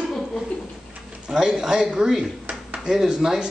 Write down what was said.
I agree. It is nice.